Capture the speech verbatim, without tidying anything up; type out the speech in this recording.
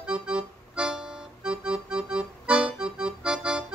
(no speech)